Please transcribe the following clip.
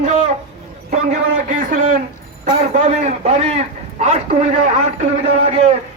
জঙ্গিপাড়া গিয়েছিলেন, তার বাড়ির 8 কিলোমিটার আগে।